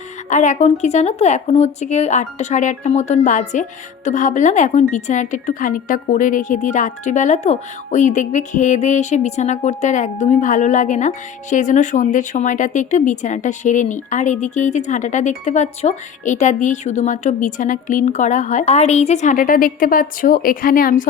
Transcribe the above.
আর এখন কি জানো তো, এখন হচ্ছে কি 8টা 8:30 মতন বাজে। তো ভাবলাম এখন বিছানাটা একটু খানিকটা করে রেখে দিই। রাত্রিবেলা তো ওই দেখবে খেয়ে দিয়ে এসে বিছানা করতে আর একদমই ভালো লাগে না, সেই জন্য সন্ধ্যের সময়টাতে একটু বিছানাটা সেরে নিই। আর এদিকে এই যে ঝাঁটাটা দেখতে পাচ্ছ, এটা দিয়ে শুধুমাত্র বিছানা ক্লিন করা হয়। আর এই যে ঝাঁটাটা দেখতে পাচ্ছ, এখানে আমি